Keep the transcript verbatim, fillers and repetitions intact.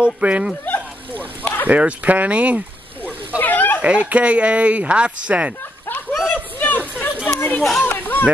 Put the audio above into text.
Open. There's Penny, A K A Half Cent.